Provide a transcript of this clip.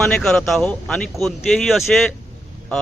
करत आहो आणि कोणतेही असे.